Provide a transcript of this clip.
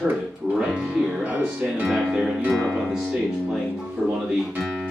Heard it right here. I was standing back there and you were up on the stage playing for one of the